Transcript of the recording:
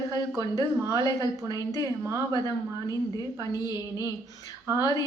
கொண்டு மாலைகள் புனைந்து மாவதம் அணிந்து பணியேனே. ஆதி.